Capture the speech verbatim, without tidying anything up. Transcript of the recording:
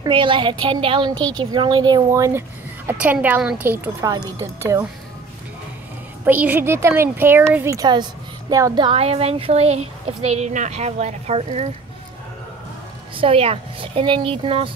Maybe like a ten gallon cage. If you're only doing one, a ten gallon cage would probably be good too. But you should get them in pairs because they'll die eventually if they do not have like a partner. So yeah, and then you can also